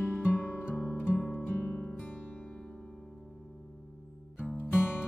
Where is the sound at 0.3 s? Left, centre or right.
Left.